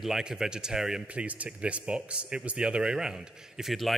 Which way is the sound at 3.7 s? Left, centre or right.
Centre.